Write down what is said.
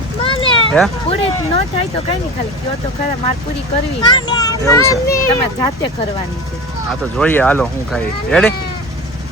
હે? પૂરી ન થાય તો કઈ નહીં, ખાલી કયો તો ખરા, મારે પૂરી કરવી નથી. એવું છે? તમારે જાતે કરવાની છે. હા, તો જોઈએ, હાલો, હું ખાઈ રેડી.